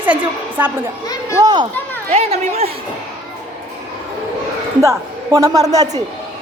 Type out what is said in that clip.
செஞ்சு சாப்பிடுங்க. ஓ ஏய், நம்ம இவன் இந்தா உன மறந்தாச்சு.